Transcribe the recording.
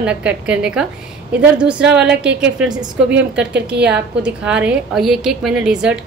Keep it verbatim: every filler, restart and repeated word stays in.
ना कट करने का। इधर दूसरा वाला केक है फ्रेंड्स, इसको भी हम कट करके ये आपको दिखा रहे हैं। और ये केक मैंने डिज़र्ट।